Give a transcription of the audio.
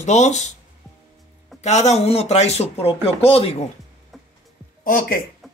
Dos. Cada uno trae su propio código. Ok.